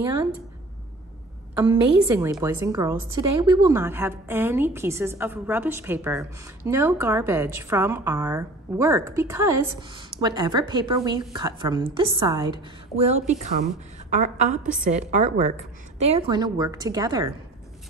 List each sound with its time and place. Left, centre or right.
0.0 s a woman's voice: centre
1.6 s a woman's voice: centre
14.1 s a woman's voice: centre